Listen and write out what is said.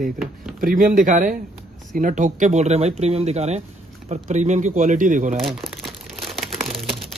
देख रहे हैं, प्रीमियम दिखा रहे हैं, सीना ठोक के बोल रहे हैं भाई प्रीमियम दिखा रहे हैं, पर प्रीमियम की क्वालिटी देखो ना यार।